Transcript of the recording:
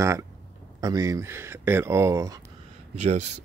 Not, I mean, at all just